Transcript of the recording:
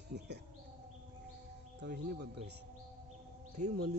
তবে শুনি বন্ধ হয়েছে। ফির মন্দির।